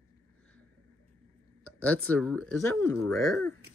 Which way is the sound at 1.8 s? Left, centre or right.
Centre.